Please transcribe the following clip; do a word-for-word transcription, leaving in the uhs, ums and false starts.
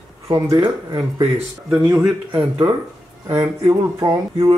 from there and paste. Then you hit enter and it will prompt you.